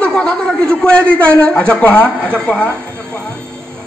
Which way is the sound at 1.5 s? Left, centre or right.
Centre.